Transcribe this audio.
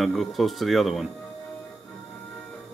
I'll go close to the other one.